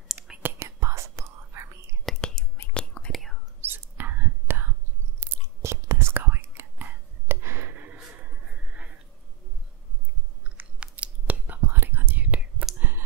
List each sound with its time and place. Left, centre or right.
0.4 s whispering: right
0.7 s whispering: right
2.0 s whispering: centre
3.1 s whispering: centre
3.6 s whispering: right
8.2 s a sound: centre
10.6 s whispering: centre